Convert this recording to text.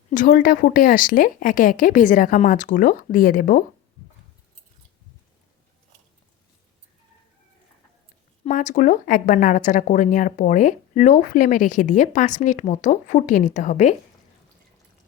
ঝোলটা ফুটে আসলে একে একে ভেজে রাখা মাছগুলো দিয়ে দেব। মাছগুলো একবার নাড়াচাড়া করে নেওয়ার পরে লো ফ্লেমে রেখে দিয়ে 5 মিনিট মতো ফুটিয়ে নিতে হবে।